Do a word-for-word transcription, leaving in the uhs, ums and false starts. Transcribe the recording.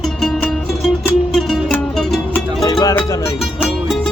এইবার।